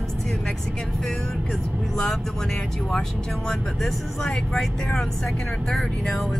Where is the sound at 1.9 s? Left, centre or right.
Centre.